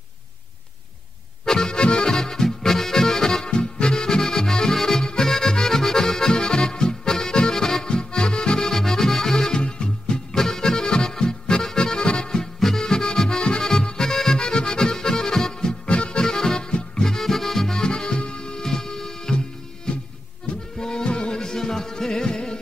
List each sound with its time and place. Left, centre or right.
1.4 s accordion: centre
3.5 s music: left
3.9 s accordion: centre
5.0 s music: centre
5.3 s accordion: centre
9.6 s music: left
10.3 s music: centre
11.6 s accordion: centre
12.5 s music: centre
15.9 s accordion: left
16.9 s music: centre
17.2 s accordion: centre; by 18.6 s left
18.6 s music: centre